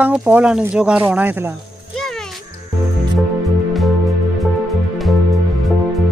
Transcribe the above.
ପହଲାଣି, ଯୋଉ ଗାଁରୁ ଅଣା ହେଇଥିଲା।